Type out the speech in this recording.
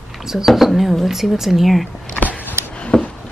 So this is new. Let's see what's in here.